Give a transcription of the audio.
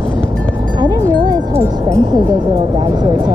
I didn't realize how expensive those little bags were.